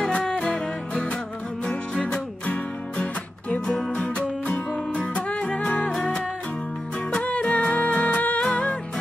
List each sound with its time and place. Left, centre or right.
0.0 s music: centre
1.7 s music: centre
2.5 s music: left
7.1 s music: left